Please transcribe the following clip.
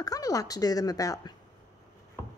I kind of like to do them about